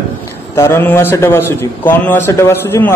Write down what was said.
ତାର ନୂଆ ସେଟଅପ୍ ଆସୁଛି। କ'ଣ ନୂଆ ସେଟଅପ୍ ଆସୁଛି ମୁଁ।